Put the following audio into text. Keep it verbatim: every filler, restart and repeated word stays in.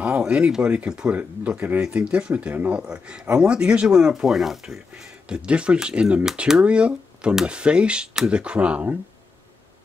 How anybody can put it, look at anything different there. Now, I want, here's what I want to point out to you. The difference in the material from the face to the crown.